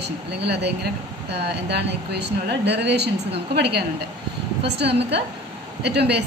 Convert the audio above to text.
അല്ലെങ്കിൽ അതെങ്ങനെ, എന്താണ് ഇക്വേഷനുള്ള ഡെറിവേഷൻസ് നമുക്ക് പഠിക്കാനുണ്ട്. ഫസ്റ്റ് നമുക്ക് ഏറ്റവും ബേസിക്.